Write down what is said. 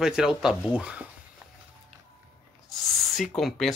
Vai tirar o tabu. Se compensa.